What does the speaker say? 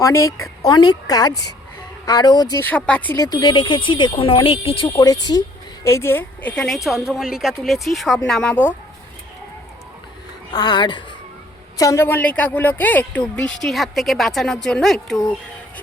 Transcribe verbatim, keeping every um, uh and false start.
অনেক অনেক কাজ। আরও যেসব পাঁচিলে তুলে রেখেছি, দেখুন অনেক কিছু করেছি। এই যে এখানে চন্দ্রমল্লিকা তুলেছি, সব নামাবো। আর চন্দ্রমল্লিকাগুলোকে একটু বৃষ্টির হাত থেকে বাঁচানোর জন্য একটু।